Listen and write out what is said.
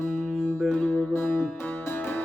Ben olam.